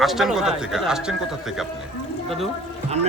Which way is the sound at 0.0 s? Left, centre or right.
Centre.